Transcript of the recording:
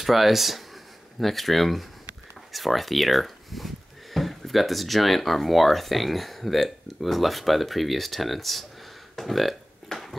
Surprise! Next room is for a theater. We've got this giant armoire thing that was left by the previous tenants that we're